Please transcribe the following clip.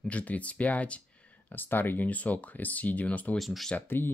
G35, старый Unisoc SC9863.